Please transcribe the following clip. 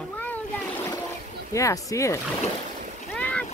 Yeah, see it.